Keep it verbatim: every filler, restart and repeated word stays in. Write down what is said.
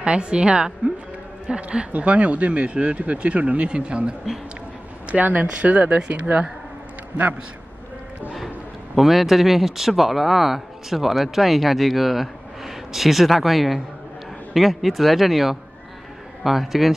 还行啊。嗯，我发现我对美食这个接受能力挺强的，只要能吃的都行，是吧？那不是。我们在这边吃饱了啊，吃饱了转一下这个骑士大观园。你看，你走在这里哦，啊，这跟。